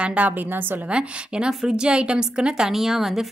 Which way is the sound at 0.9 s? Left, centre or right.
Right.